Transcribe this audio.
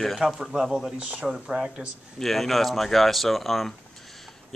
The comfort level that he's showed in practice. Yeah, you know that's my guy. So,